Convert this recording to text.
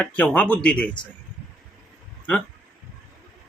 केव्हा बुद्धी द्यायचं आहे? हं?